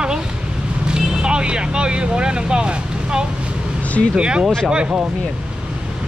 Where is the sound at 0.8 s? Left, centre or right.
Right.